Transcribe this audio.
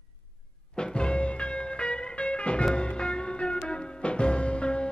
(no speech)